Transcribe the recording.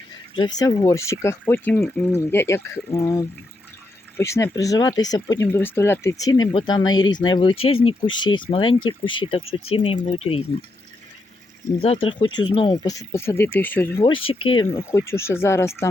Вже вся в горщиках. Потім, як почне приживатися, потім буду виставляти ціни, бо там є різні, є величезні кущі, є маленькі кущі, так що ціни будуть різні. Завтра хочу знову посадити щось в горщики. Хочу ще зараз там.